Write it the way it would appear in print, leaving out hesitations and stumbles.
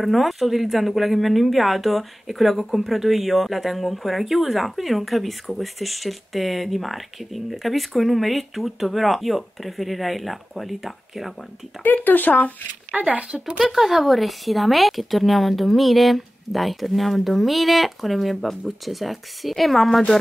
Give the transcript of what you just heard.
Sto utilizzando quella che mi hanno inviato e quella che ho comprato io la tengo ancora chiusa, quindi non capisco queste scelte di marketing. Capisco i numeri e tutto, però io preferirei la qualità che la quantità. Detto ciò, adesso tu che cosa vorresti da me? Che torniamo a dormire? Dai, torniamo a dormire con le mie babbucce sexy. E mamma torna.